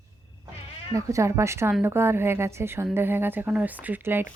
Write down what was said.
দেখো চারপাশটা অন্ধকার হয়ে গেছে, সন্ধে হয়ে গেছে, এখনও স্ট্রিট লাইট।